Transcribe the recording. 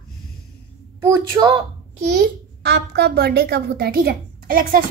पूछो कि आपका बर्थडे कब होता है, ठीक है। अलेक्सा।